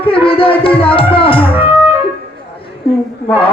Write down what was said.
বিদায় দিন আব্বা। মা।